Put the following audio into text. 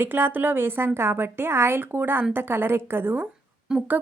క్లాత్లో వేసాం కాబట్టి ఆయిల్ కూడా అంత కలర్ ఎక్కదు. ముక్క.